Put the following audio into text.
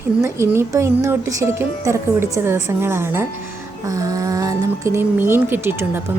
ഇനിയിപ്പോൾ ഇന്ന് തൊട്ട് ശരിക്കും തിരക്ക് പിടിച്ച ദിവസങ്ങളാണ്. നമുക്കിനി മീൻ കിട്ടിയിട്ടുണ്ട്. അപ്പം.